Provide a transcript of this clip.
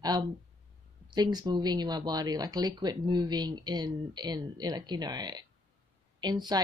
things moving in my body, like liquid moving in like, you know, inside.